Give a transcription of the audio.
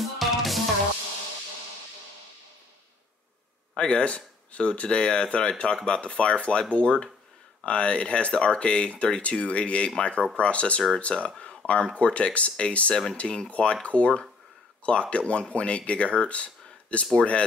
Hi guys, so today I thought I'd talk about the Firefly board. It has the RK3288 microprocessor. It's a ARM Cortex A17 quad core, clocked at 1.8 gigahertz. This board has